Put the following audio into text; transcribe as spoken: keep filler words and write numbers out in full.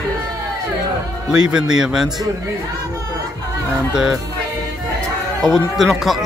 Leaving the event, and uh, I wouldn't. They're not.